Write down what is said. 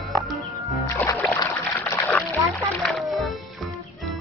Tinggal satu.